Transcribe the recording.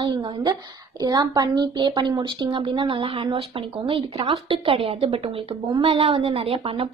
நீங்கள் வந்து எல்லாம் பண்ணி ப்ளே பண்ணி முடிச்சிட்டிங்க அப்படின்னா நல்லா ஹேண்ட் வாஷ் பண்ணிக்கோங்க. இது கிராஃப்ட்டு கிடையாது, பட் உங்களுக்கு பொம்மைலாம் வந்து நிறையா பண்ண.